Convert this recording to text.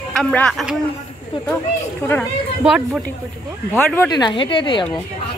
আমরা এখন ছোট ছোট না, বটবটি খুঁজবো। ভটভটি না, হেঁটে হেঁটে যাবো।